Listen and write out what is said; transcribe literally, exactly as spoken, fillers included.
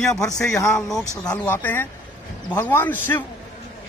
दुनिया भर से यहाँ लोग श्रद्धालु आते हैं। भगवान शिव।